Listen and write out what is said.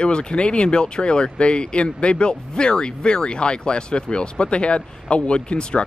It was a Canadian-built trailer. They built very, very high-class fifth wheels, but they had a wood construction.